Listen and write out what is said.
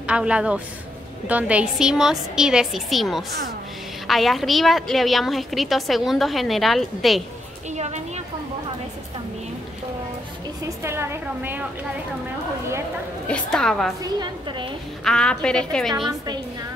Aula 2, donde hicimos y deshicimos. Ahí arriba le habíamos escrito segundo general D. Y yo venía con vos a veces también. Vos hiciste la de Romeo Julieta. Estaba. Sí, yo entré. Ah, pero es que viniste.